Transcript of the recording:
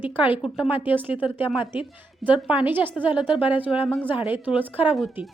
ती काळीकुट्ट माती असली तर त्या मातीत जर पाणी जास्त झालं तर बऱ्याच वेळा मग झाडे तुळस खराब होती.